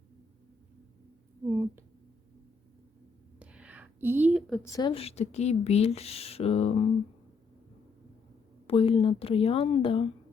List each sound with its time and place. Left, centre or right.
1.5 s speech: centre
3.3 s a sound: centre
4.7 s speech: centre
8.6 s speech: left